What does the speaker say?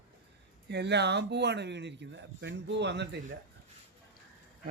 എല്ലാം ആമ്പൂവാണ് വീണിരിക്കുന്നത്, പെൺപൂ വന്നിട്ടില്ല.